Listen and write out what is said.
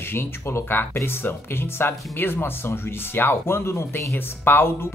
Gente colocar pressão, porque a gente sabe que mesmo ação judicial, quando não tem respaldo